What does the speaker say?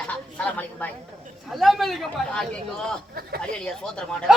சலாம் அலைக்கும் பாய். சலாம் அலைக்கும் பாய். ஐயோ, அழியா சோத்திர மாட்டேன்.